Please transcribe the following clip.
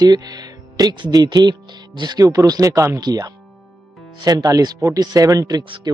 Tricks दी थी जिसके ऊपर उसने काम किया। 47 ट्रिक्स के।